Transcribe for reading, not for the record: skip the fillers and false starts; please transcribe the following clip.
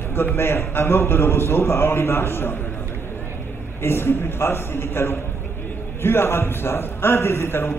Comme mère Amor de Rosso par Henri Marche. Et Sriputra, c'est l'étalon du Haras du Sas, un des étalons.